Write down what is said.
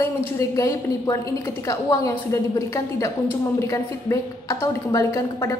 Mencurigai penipuan ini ketika uang yang sudah diberikan tidak kunjung memberikan feedback atau dikembalikan kepada